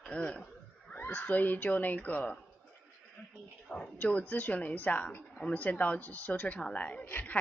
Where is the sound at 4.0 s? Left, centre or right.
Left.